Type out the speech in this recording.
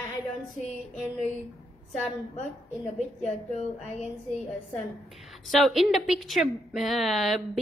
I don't see any sun, but in the picture two, I can see a sun. So in the picture.